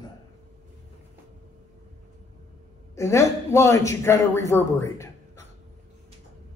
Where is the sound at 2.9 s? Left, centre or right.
Centre.